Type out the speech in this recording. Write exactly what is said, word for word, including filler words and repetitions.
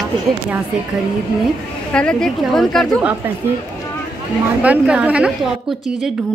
यहाँ से खरीदने। पहले देखो बंद कर दूँ, आप ऐसे बंद कर दूँ है ना, तो आपको चीज़ें ढूंढ।